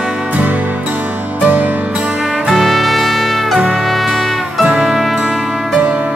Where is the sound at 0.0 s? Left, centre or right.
Centre.